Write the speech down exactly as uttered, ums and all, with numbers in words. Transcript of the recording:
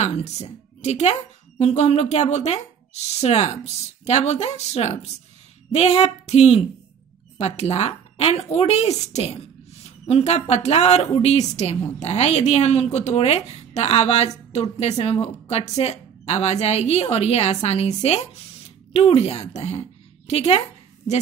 Plants, ठीक है, उनको हम लोग क्या बोलते हैं? श्रब्स। क्या बोलते हैं? Shrubs. They have thin, पतला, and woody stem, उनका पतला और वुडी स्टेम होता है। यदि हम उनको तोड़े तो आवाज, तोड़ने समय कट से आवाज आएगी और ये आसानी से टूट जाता है, ठीक है।